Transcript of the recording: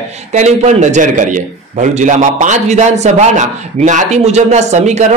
તેની ઉપર નજર કરીએ. ભરૂચ જિલ્લામાં 5 વિધાનસભાના જ્ઞાતિ મુજબના સમીકરણ.